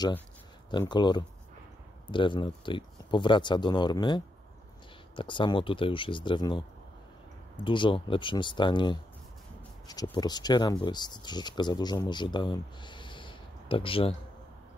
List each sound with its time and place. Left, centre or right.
0.7 s speech: centre